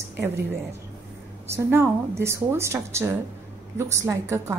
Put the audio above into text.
Everywhere. So now this whole structure looks like a